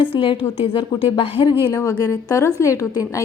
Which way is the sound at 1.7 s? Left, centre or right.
Centre.